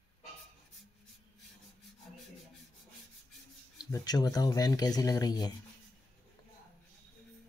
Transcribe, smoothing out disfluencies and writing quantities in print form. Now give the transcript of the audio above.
बच्चों बताओ वैन कैसी लग रही है?